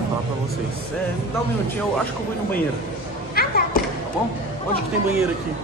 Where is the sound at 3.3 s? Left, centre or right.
Left.